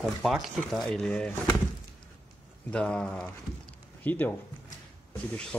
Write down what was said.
Compacto, tá? Ele é da Riedel. Aqui deixa eu só